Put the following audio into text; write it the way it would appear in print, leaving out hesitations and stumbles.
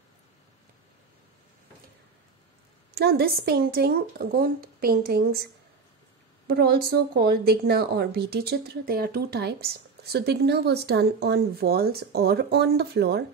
Now this painting, Gond paintings, were also called Digna or Bhiti Chitra. There are two types. So Digna was done on walls or on the floor.